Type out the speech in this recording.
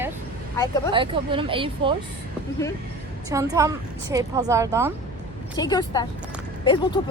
Ayakkabı. Ayakkabılarım Air Force. Çantam şey pazardan. Şey göster. Beyzbol topu.